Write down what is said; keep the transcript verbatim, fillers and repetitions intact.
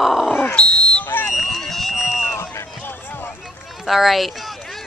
It's all right.